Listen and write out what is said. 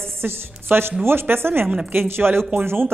Só as duas peças mesmo, né? Porque a gente olha o conjunto.